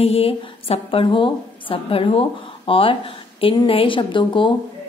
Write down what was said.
ये सब पढ़ो, सब पढ़ो और इन नए शब्दों को।